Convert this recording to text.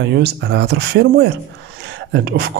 Use another firmware. And of